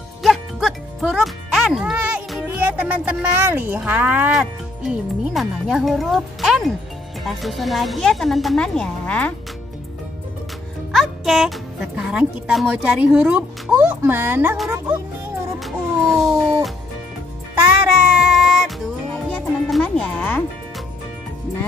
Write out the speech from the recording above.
Ya, good. Huruf N. Nah, ini dia teman-teman. Lihat. Ini namanya huruf N. Kita susun lagi ya teman-teman ya. Oke, sekarang kita mau cari huruf U. Mana huruf U? Ini huruf U. Tara. Tuh lagi ya teman-teman ya.